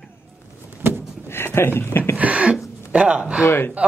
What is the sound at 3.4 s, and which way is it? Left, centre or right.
Speech, left.